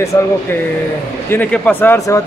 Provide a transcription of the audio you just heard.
Es algo que tiene que pasar, se va a